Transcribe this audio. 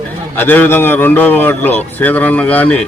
అదేవిధంగా రెండో వార్డులో సీదరన్న కానీ,